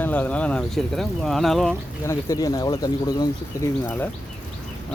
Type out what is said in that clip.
இல்லாதனால நான் வச்சுருக்கிறேன். ஆனாலும் எனக்கு தெரியும் நான் எவ்வளோ தண்ணி கொடுக்கணும்னு தெரியுதுனால.